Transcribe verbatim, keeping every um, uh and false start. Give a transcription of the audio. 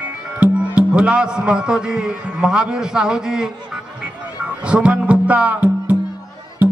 Hulas Mahato जी, Mahavir Sahu जी, Suman Gupta.